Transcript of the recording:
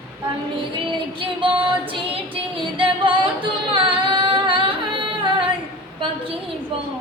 আমি লিখিব চিঠি দেব তোমায়, পাখি।